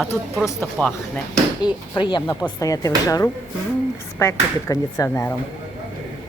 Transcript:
А тут просто пахне. І приємно постояти в жару, в спеку під кондиціонером.